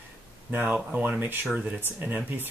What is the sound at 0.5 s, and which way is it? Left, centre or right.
Speech, right.